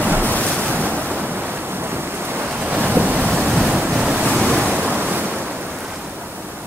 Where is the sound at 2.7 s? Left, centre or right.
Right.